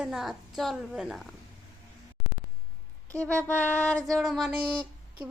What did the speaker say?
না, চলবে না। কি ব্যাপার জোড় মানিক? কি?